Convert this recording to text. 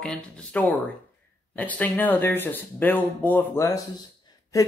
Into the store. Next thing you know, there's this big old boy with glasses.